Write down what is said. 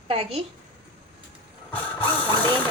ಆಗಿ ಒಂದೇ.